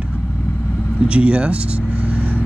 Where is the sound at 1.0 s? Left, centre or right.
Right.